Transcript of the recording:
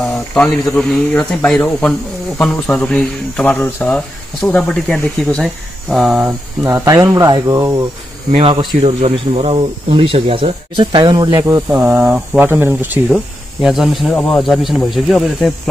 टनलीभित्र रोप्ने, एउटा चाहिँ बाहिर ओपन उसमा रोप्ने टमाटर छ। जस्तो उतापट्टि त्यहाँ देखिएको चाहिँ ताइवानबाट आएको मेवाको सिडहरू जर्मिनेसन भएर अब उम्रिसकेको छ। यो चाहिँ ताइवानबाट ल्याएको वाटरमेलनको सिड हो। यहाँ जर्मिनेसन अब जर्मिनेसन भइसक्यो। अब यसले चाहिँ।